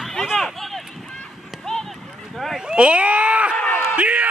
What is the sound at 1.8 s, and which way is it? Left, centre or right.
Clip-clop, centre.